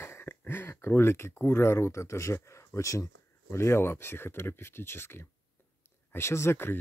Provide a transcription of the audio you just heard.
Кролики, куры орут. Это же очень влияло психотерапевтически. А сейчас закрыли.